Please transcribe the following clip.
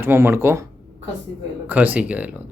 પાંચમો મણકો ખસી ગયેલો. ખસી ગયેલો.